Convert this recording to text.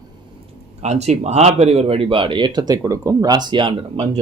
காஞ்சி மகாபெரிவர் வழிபாடு ஏற்றத்தை கொடுக்கும். ராசியா நிறம் மஞ்சள்.